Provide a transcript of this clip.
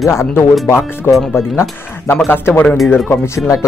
அந்த ஒரு பாக்ஸுக்கு பார்த்தீங்கன்னா நம்ம கஷ்டப்பட வேண்டியது இருக்கும். மிஷின்லாம்.